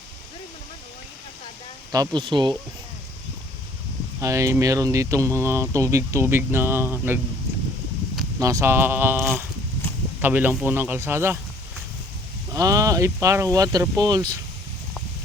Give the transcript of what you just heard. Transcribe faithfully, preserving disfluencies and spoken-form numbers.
Tapos ho, ay meron ditong mga tubig-tubig na nag nasa tabi lang po ng kalsada. Ah, ay parang waterfalls.